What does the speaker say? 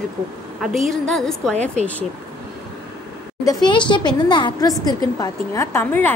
இருக்கும். அப்படி இருந்தால் அது square face shape. இந்த ஃபேஸ் ஷேப் எந்தெந்த ஆக்ட்ரஸ்க்கு இருக்குன்னு பார்த்தீங்கன்னா தமிழ்.